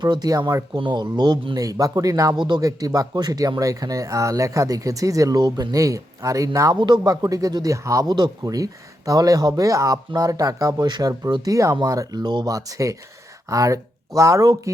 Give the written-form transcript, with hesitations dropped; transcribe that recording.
প্রতি আমার কোনো লোভ নেই। বাক্যটি না বোধক একটি বাক্য, সেটি আমরা এখানে লেখা দেখেছি যে লোভ নেই। আর এই না বোধক বাক্যটিকে যদি হা বোধক করি তাহলে হবে আপনার টাকা পয়সার প্রতি আমার লোভ আছে। আর কারো।